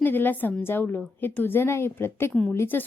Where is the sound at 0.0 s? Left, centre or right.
Left.